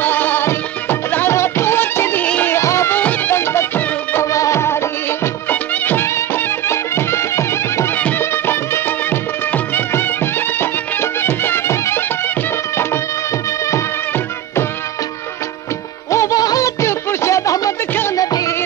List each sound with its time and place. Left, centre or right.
0.0 s music: left
2.2 s music: centre
2.5 s music: left
3.0 s music: centre
16.1 s music: left